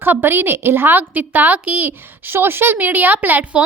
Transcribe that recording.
خبری نے الحاق دتا کہ social media plate farm.